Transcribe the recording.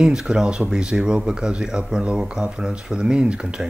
Means could also be zero because the upper and lower confidence for the means contain